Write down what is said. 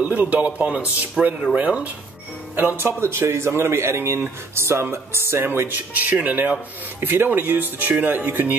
A little dollop on and spread it around. And on top of the cheese, I'm going to be adding in some sandwich tuna. Now, if you don't want to use the tuna, you can